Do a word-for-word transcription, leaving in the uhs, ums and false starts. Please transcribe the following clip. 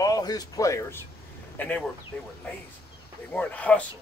All his players, and they were they were lazy. They weren't hustling.